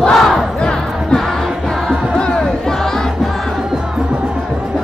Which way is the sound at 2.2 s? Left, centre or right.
Left.